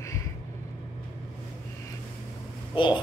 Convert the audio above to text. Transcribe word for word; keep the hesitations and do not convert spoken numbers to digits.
Oh.